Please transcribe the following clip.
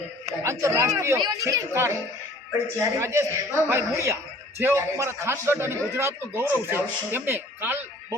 આંતરરાષ્ટ્રીય શિલ્પકાર રાજેશભાઈ મુળિયા, જેઓ અમારા થાનગઢ અને ગુજરાતનું ગૌરવ છે, તેમને કાલ.